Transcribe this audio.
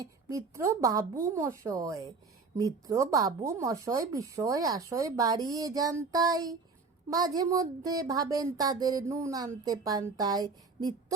মিত্র বাবু মশয়, মিত্র বাবু মশয় বিষয় আশয় বাড়িয়ে যান তাই, মাঝে মধ্যে ভাবেন তাদের নুন আনতে পান তাই। নিত্য।